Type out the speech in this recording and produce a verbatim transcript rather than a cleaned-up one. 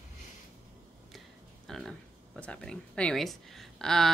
I don't know what's happening. But anyways, uh,